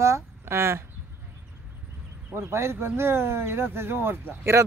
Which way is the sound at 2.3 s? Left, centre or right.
Right.